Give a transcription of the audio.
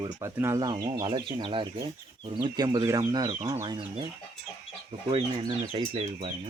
ஒரு 10 நாள் தான் ஆகும். வளர்ச்சி நல்லாயிருக்கு. ஒரு 150 கிராம் தான் இருக்கும் வாங்கிட்டு வந்து. இப்போ கோழிங்க எந்தெந்த சைஸில் இருக்குது பாருங்கள்.